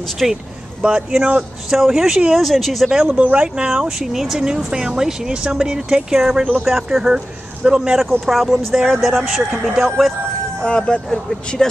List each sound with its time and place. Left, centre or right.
0.2 s speech: centre
0.8 s speech: centre
2.3 s speech: centre
2.9 s speech: centre
8.1 s speech: centre
10.6 s speech: centre